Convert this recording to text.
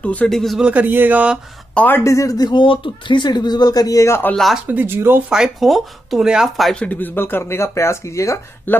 2 से डिविजिबल करिएगा, 8 डिजिट हो तो 3 से डिविजिबल करिएगा, और लास्ट में यदि 0 5 हो तो उन्हें आप 5 से डिविजिबल करने का प्रयास कीजिएगा।